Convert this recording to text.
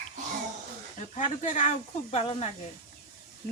ফারুকের খুব ভালো লাগে।